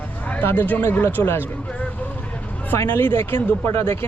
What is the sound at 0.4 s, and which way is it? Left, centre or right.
Speech, left.